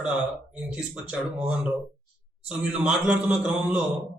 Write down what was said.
ఈయన తీసుకొచ్చాడు మోహన్ రావు. సో వీళ్ళు మాట్లాడుతున్న క్రమంలో